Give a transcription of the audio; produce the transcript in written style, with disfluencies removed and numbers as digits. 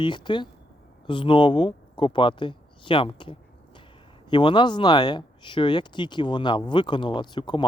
Бігти знову копати ямки. І вона знає, що як тільки вона виконала цю команду,